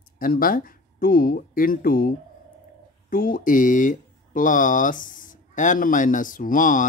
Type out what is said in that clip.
N by 2 into 2a plus n minus 1।